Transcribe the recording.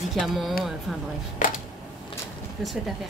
Médicaments, enfin bref. Je souhaite à faire.